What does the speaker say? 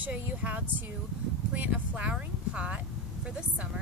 Show you how to plant a flowering pot for the summer.